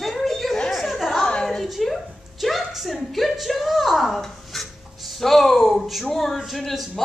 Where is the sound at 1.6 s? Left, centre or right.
Centre.